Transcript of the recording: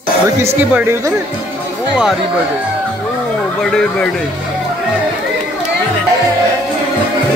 भाई किसकी बर्थडे उधर? वो आ रही बर्थडे, ओ बर्थडे बर्थडे।